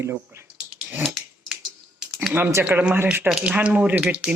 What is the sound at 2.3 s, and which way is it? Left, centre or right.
Speech, right.